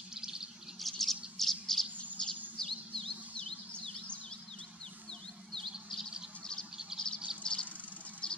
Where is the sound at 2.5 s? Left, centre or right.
Centre.